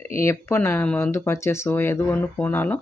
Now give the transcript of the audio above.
எப்போ நம்ம வந்து பர்ச்சேஸோ எது ஒன்று போனாலும்.